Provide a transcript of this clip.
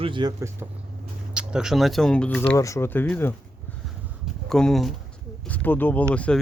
Друзі, якось так. Так що на цьому буду завершувати відео. Кому сподобалося.